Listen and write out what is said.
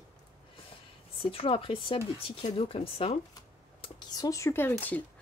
C'est toujours appréciable des petits cadeaux comme ça, qui sont super utiles.